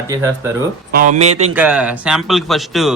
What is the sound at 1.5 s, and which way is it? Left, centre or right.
Speech, centre.